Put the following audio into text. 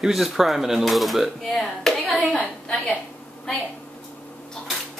He was just priming it a little bit. Yeah. Hang on, hang on. Not yet. Not yet.